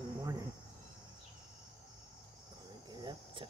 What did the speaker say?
Morning. Gonna get up to